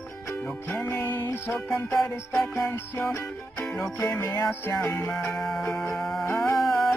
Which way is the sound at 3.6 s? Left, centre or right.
Centre.